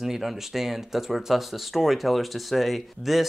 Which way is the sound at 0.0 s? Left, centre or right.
Centre.